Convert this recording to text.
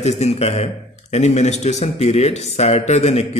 दिन का है, यानी menstruation period shorter than 21।